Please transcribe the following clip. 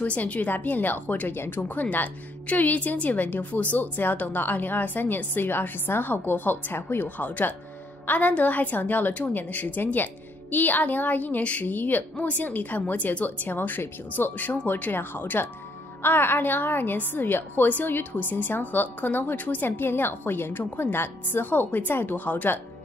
出现巨大变量或者严重困难。至于经济稳定复苏，则要等到2023年4月23号过后才会有好转。阿南德还强调了重点的时间点：一、2021年11月，木星离开摩羯座前往水瓶座，生活质量好转；二、2022年4月，火星与土星相合，可能会出现变量或严重困难，此后会再度好转。